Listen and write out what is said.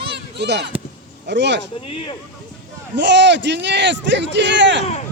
Туда. Хорош. Ну, Денис, ты где?